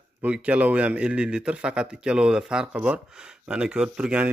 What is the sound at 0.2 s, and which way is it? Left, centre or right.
Speech, centre.